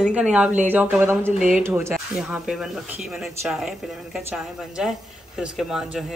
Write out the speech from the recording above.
मैंने कहा नहीं आप ले जाओ, क्या पता मुझे लेट हो जाए। यहाँ पे बन रखी मैंने चाय, पहले मैंने कहा चाय बन जाए, फिर उसके बाद जो है।